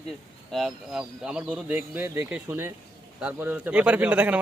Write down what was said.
আমার গরু দেখবে, দেখে শুনে তারপরে হচ্ছে এপারে পিনটা দেখেন।